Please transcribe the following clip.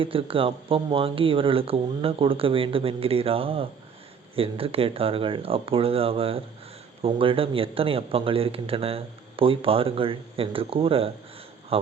அப்பம் வாங்கி இவர்களுக்கு உண்ணக் கொடுக்க வேண்டும் என்கிறீரா? என்று கேட்டார்கள். அப்பொழுது அவர், உங்களிடம் எத்தனை அப்பங்கள் இருக்கின்றன? போய்ப் பாருங்கள் என்று கூற.